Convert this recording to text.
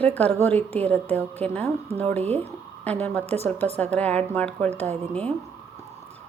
ಕರಗೋ ರೀತಿ ಇರುತ್ತೆ, ಓಕೆನಾ? ನೋಡಿ, ನಾನು ಮತ್ತೆ ಸ್ವಲ್ಪ ಸಕ್ಕರೆ ಆ್ಯಡ್ ಮಾಡ್ಕೊಳ್ತಾ ಇದ್ದೀನಿ.